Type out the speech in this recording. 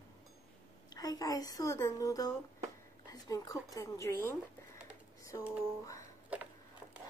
Hi guys, so the noodle has been cooked and drained. So